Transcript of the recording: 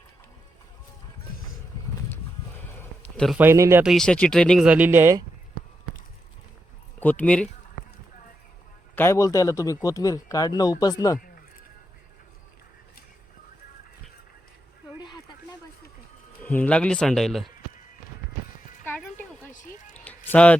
तर फायनली आता ईशाची ट्रेनिंग झालेली आहे. कोथमीर काय बोलता याला तुम्ही? कोथमीर काढणं, उपसणं. एवढे हातात नाही बसत आहे. लागली सांडायला. काढून ठेवू कशी?